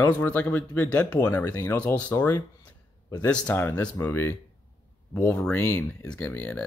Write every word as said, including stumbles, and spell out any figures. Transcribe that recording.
Knows what it's like to be a Deadpool and everything. He knows the whole story. But this time in this movie, Wolverine is gonna be in it.